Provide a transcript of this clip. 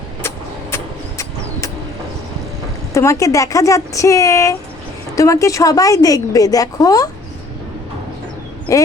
তোমাকে দেখা যাচ্ছে, তোমাকে সবাই দেখবে, দেখো।